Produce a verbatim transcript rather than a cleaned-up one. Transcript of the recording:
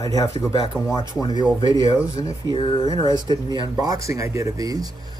I'd have to go back and watch one of the old videos, and if you're interested in the unboxing I did of these,